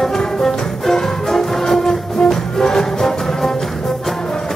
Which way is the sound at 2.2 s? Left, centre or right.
Left.